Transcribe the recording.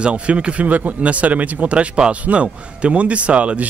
Um filme que o filme vai necessariamente encontrar espaço. Não, tem um monte de sala de